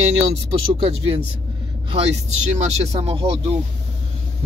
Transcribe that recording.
Pieniądz poszukać, więc hajs trzyma się samochodu.